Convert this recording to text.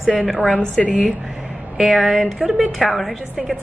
In around the city and go to Midtown. I just think it's